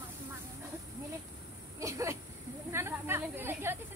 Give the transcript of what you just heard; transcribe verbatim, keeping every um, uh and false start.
Semak milih. Milih. Anu milih.